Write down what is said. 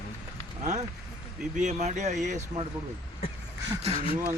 ಹಾಂ, BBA ಮಾಡಿ IAS ಮಾಡಿಬಿಡ್ಬೇಕು ನೀವು.